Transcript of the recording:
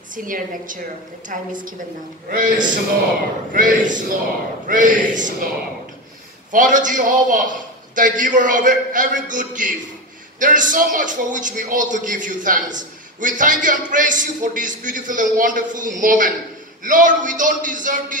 Senior lecturer. The time is given now. Praise the Lord, praise the Lord, praise the Lord. Father Jehovah, the giver of every good gift, there is so much for which we ought to give you thanks. We thank you and praise you for this beautiful and wonderful moment. Lord, we don't deserve this.